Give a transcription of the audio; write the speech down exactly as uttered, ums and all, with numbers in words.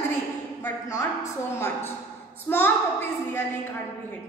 But not so much. Small puppies really can't be hit.